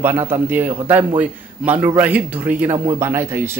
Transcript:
Bana time te hodai moi manu para hi dhuri kena moi banai thakise.